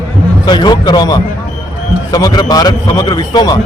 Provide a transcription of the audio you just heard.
સહયોગ કરવામાં સમગ્ર ભારત, સમગ્ર વિશ્વમાં.